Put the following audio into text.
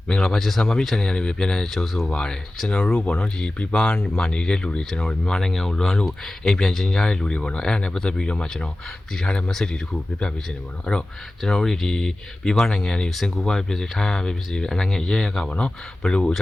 မင်္ဂလာပါ။ဂျစံပါမီ channel လေးပြန်လည်ကြိုဆိုပါရစေကျွန်တော်တို့ပေါ့နော်ဒီပြည်ပမှာနေတဲ့လူတွေကျွန်တော်တို့မြန်မာနိုင်ငံကိုလွမ်းလို့အိမ်ပြန်ချင်ကြတဲ့လူတွေပေါ့နော်အဲ့ဒါနဲ့ပတ်သက်ပြီးတော့မှကျွန်တော်သိထားတဲ့ message တွေတခုပြပြပေးချင်တယ်ပေါ့နော်အဲ့တော့ကျွန်တော်တို့ဒီပြည်ပနိုင်ငံတွေစင်ကာပူပဲဖြစ်စေထိုင်းပဲဖြစ်စေအနိုင်ငံအရပ်ရပ်ကပေါ့နော်ဘယ်လိုအ